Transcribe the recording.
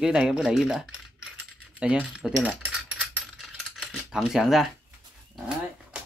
Cái này em cứ để im đã. Đây nhé, đầu tiên là thắng xéng ra. Đấy.